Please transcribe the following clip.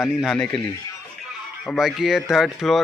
पानी नहाने के लिए। और बाकी ये थर्ड फ्लोर।